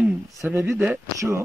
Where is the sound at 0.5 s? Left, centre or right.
Right.